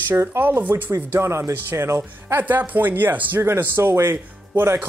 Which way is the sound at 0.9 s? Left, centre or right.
Right.